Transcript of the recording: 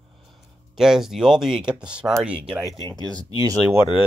Guys, the older you get, the smarter you get, I think, is usually what it